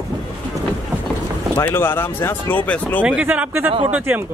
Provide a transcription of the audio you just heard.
भाई लोग आराम से, हाँ स्लो पे, स्लो पे। वेंकी सर आपके साथ फोटो चाहिए हमको।